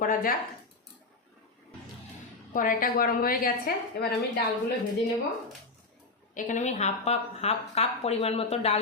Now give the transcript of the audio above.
করা যাক। কড়াইটা গরম হয়ে গেছে, এবার আমি ডালগুলো ভেজে নেব। এখানে আমি হাফ কাপ পরিমাণ মতো ডাল।